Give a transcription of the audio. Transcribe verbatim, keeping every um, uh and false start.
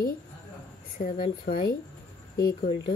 Seven five equal to.